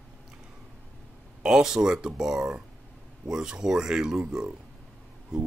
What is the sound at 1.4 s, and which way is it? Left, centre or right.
Speech, centre.